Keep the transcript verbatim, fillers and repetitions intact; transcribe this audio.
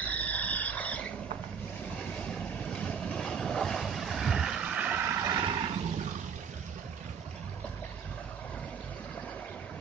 (no speech)